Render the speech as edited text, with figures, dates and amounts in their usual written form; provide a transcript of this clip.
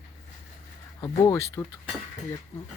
Або ось тут, як.